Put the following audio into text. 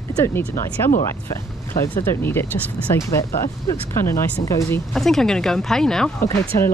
I don't need a nightie. I'm all right for clothes. I don't need it just for the sake of it, but it looks kind of nice and cozy. I think I'm going to go and pay now. Okay, tell a